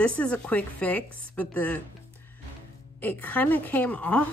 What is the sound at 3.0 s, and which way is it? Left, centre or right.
A woman's voice, centre.